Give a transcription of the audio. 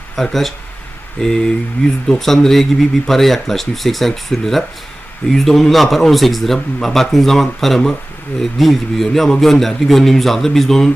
Arkadaş 190 liraya gibi bir para yaklaştı. 180 küsür lira. %10'u ne yapar? 18 lira. Baktığın zaman paramı değil gibi görünüyor ama gönderdi. Gönlümüzü aldı. Biz de onun